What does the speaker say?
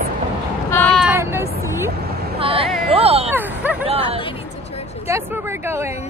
Long time no see. Hi. Oh, Guess where we're going?